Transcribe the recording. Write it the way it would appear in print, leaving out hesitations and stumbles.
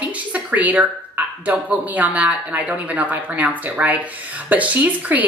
Think she's a creator. Don't quote me on that, and I don't even know if I pronounced it right, but she's created.